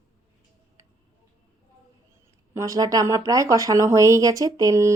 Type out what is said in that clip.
মশলাটা আমার প্রায় কষানো হয়েই গেছে, তেল।